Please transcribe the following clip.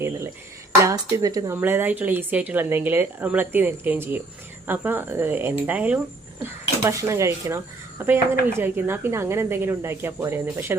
എന്നുള്ളത്. ലാസ്റ്റ് എന്നിട്ട് നമ്മളേതായിട്ടുള്ള ഈസി ആയിട്ടുള്ള എന്തെങ്കിലും നമ്മളെത്തി നിൽക്കുകയും ചെയ്യും. അപ്പോൾ എന്തായാലും ഭക്ഷണം കഴിക്കണം. അപ്പോൾ ഞാൻ അങ്ങനെ വിചാരിക്കുന്ന പിന്നെ അങ്ങനെ എന്തെങ്കിലും ഉണ്ടാക്കിയാൽ പോരെന്ന്. പക്ഷേ.